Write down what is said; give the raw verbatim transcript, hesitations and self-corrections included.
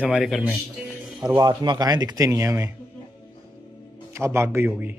हमारे घर में, और वो आत्मा कहाँ है दिखते नहीं है हमें, अब भाग गई होगी।